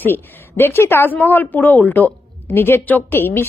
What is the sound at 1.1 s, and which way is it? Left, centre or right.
Speech, left.